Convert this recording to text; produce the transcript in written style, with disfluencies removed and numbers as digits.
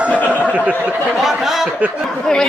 พอเถอะ